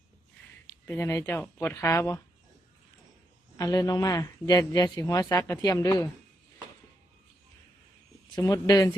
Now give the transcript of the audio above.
เป็นยังไงเจ้าปวดขาบ่ อ่ะเลื่อนลงมาอย่าสิหัวซักกระเทียมเด้อ สมมติเดิน